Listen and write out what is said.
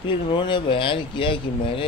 फिर उन्होंने बयान किया कि मैंने।